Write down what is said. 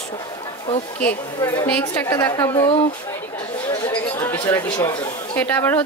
ওকে, next একটা দেখাবো। এটা আবার।